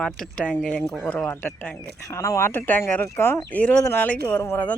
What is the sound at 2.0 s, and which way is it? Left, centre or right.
Speech, left.